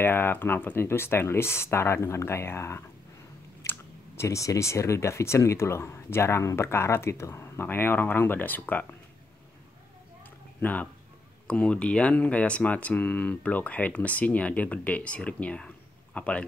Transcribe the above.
Knalpotnya itu stainless, setara dengan kayak jenis-jenis Harley Davidson gitu loh, jarang berkarat gitu, makanya orang-orang pada suka. Nah, kemudian kayak semacam blockhead mesinnya dia gede siripnya, apalagi.